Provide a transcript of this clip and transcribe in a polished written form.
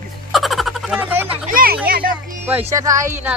અલે હેડો. પૈસા થાય ના.